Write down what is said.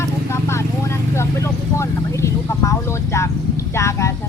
หนูกลับบ้านหนูนั่งเครื่องไปลงอุบลแล้วบัดทีนี้หนูก็เหมารถจากส